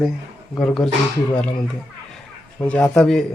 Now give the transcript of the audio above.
गरगर जीव फिरू आला म्हणते. म्हणजे आता बी.